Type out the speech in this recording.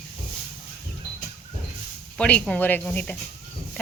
પડી કું વરે ગું હિતા.